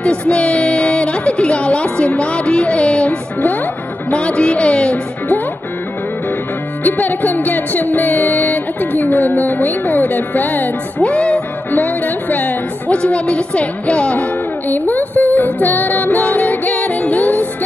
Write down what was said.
This man, I think he got lost in my DMs. What? My DMs. What? You better come get your man. I think he will know way more than friends. What? More than friends. What you want me to say? Yeah. Ain't my fault that I'm out here getting loose.